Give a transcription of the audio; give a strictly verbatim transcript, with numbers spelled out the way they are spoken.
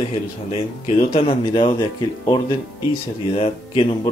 De Jerusalén quedó tan admirado de aquel orden y seriedad que nombró.